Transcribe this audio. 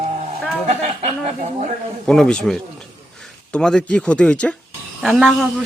তাও 15-20 minute. 15-20 minute. তোমাদের কি ক্ষতি হয়েছে? রান্নাঘর।